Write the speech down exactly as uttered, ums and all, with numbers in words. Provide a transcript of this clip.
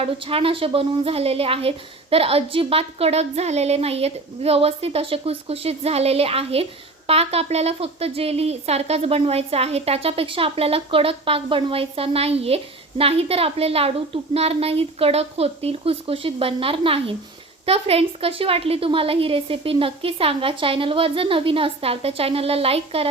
लाडू छान असे बनवून झालेले आहेत. तर अजिबात कडक झालेले नाही आहेत, व्यवस्थित असे खुसखुशीत झालेले आहेत. पाक आपल्याला फक्त जेली सारखाच बनवायचा आहे, त्याच्यापेक्षा आपल्याला कडक पाक बनवायचा नाहीये, नाहीतर आपले लाडू तुटणार नाहीत, कडक होतील, खुसखुशीत बनणार नाही. तर फ्रेंड्स, कशी वाटली तुम्हाला ही रेसिपी नक्की सांगा. चॅनलवर जर नवीन असाल तर चॅनलला लाईक करा.